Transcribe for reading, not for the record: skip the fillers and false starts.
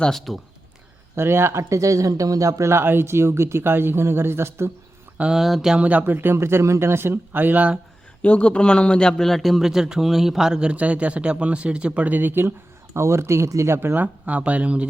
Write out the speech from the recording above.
असतो. तर या 48 घंट्यामध्ये आपल्याला अळीची योग्य ती काळजी घेणं गरजेचं असतं. त्यामध्ये आपलं टेम्परेचर मेंटेन असेल, अळीला योग्य प्रमाणामध्ये आपल्याला टेम्परेचर ठेवणं ही फार गरजेचं आहे. त्यासाठी आपण शेडचे पडदे देखील वरती घेतलेले आपल्याला पाहायला मिळते.